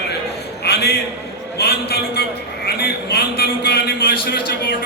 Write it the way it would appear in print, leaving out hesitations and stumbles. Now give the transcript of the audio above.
आणि माण तालुका आणि माळशिरसच्या बॉर्डर.